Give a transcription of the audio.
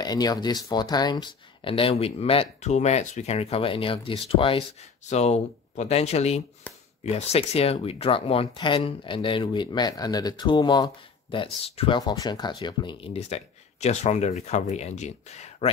Any of these 4 times, and then with Mat, 2 Mats, we can recover any of these twice. So potentially you have 6 here, with Dracmon 10, and then with Mat another 2 more. That's 12 option cards you're playing in this deck, just from the recovery engine. Right.